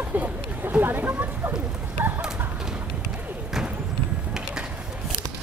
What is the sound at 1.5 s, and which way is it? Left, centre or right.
Rain, right.